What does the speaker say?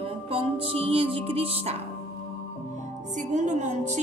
Pontinha de cristal. Segundo montinho.